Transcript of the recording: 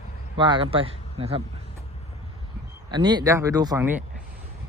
ว่ากันไปนะครับ อันนี้เดี๋ยวไปดูฝั่งนี้